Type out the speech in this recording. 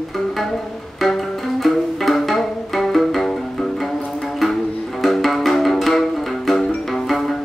(no speech)